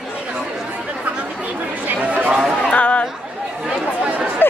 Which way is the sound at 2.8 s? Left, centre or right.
Left.